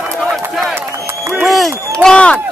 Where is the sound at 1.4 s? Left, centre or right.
Centre.